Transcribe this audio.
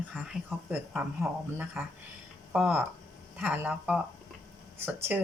นะคะ ให้เขาเกิดความหอมนะคะ ก็ทานแล้วก็ สดชื่น